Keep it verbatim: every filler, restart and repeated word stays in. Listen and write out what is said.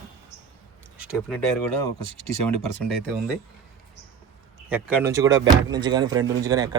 Stepney tyre కూడా ఒక sixty seventy percent అయితే ఉంది. ఎక్కడి నుంచి కూడా, బ్యాక్ నుంచి కానీ ఫ్రంట్ నుంచి కానీ ఎక్కడ.